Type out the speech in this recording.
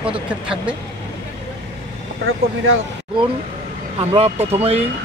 পদক্ষেপ থাকবে? আপনারা কর্মীরা আমরা প্রথমেই।